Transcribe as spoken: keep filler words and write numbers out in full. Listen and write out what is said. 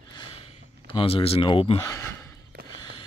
Also wir sind oben.